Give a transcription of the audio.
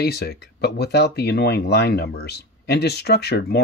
BASIC, but without the annoying line numbers, and is structured more